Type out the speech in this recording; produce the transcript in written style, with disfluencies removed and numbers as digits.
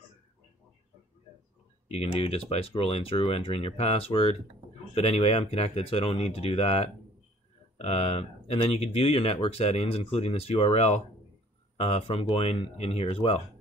You can do just by scrolling through, entering your password. But anyway, I'm connected, so I don't need to do that. And then you can view your network settings, including this URL, from going in here as well.